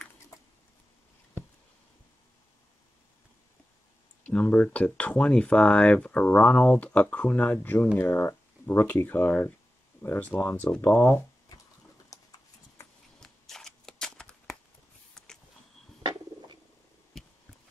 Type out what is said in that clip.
Number to 25, Ronald Acuna Jr., rookie card. There's Lonzo Ball.